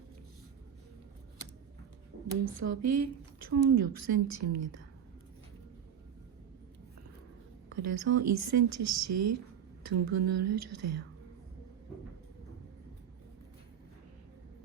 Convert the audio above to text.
눈썹이 총 6cm입니다. 그래서 2cm씩 등분을 해주세요.